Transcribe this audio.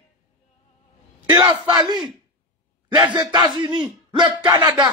Il a fallu les États-Unis, le Canada.